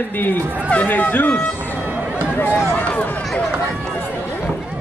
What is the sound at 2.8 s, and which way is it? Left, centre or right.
Speech, left.